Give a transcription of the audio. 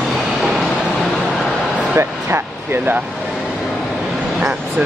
Spectacular. Absolutely.